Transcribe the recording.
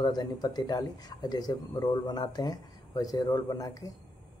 थोड़ा धनिया पत्ती डाली और जैसे रोल बनाते हैं वैसे रोल बना के।